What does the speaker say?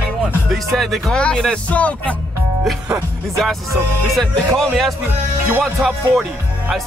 They said, they called me and I soaked. His ass is soaked. They said, they called me, asked me, do you want top 40? I